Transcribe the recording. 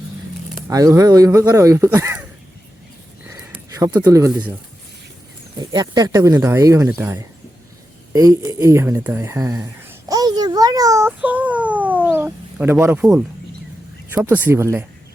আর ওইভাবে ওইভাবে করে, ওইভাবে করে, সব তো তুলে ফেলতেছ। একটা একটা করে নিতে হয়, এইভাবে নিতে হয়, এইভাবে নিতে হয়। হ্যাঁ, এই যে বড় ফুল। ওটা বড় ফুল, সব তো শ্রী ফেললে।